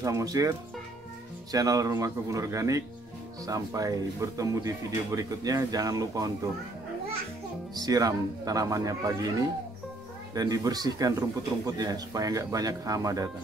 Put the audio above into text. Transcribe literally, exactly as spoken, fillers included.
Samosir, channel Rumah Kebun Organik. Sampai bertemu di video berikutnya. Jangan lupa untuk siram tanamannya pagi ini dan dibersihkan rumput-rumputnya supaya nggak banyak hama datang.